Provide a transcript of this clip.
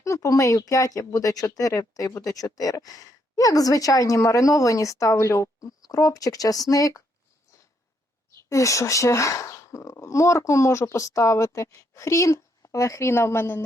Ну, помию 5, буде 4, то й буде 4. Як звичайні мариновані, ставлю кропчик, часник. І що ще? Моркву можу поставити, хрін, але хріна в мене.